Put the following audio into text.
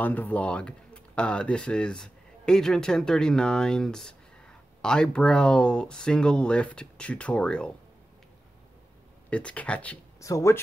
On the vlog. This is Adrian 1039's eyebrow single lift tutorial. It's catchy. So what